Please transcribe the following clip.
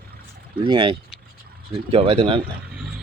หรือยังไง หรือจอดไว้ตรงนั้น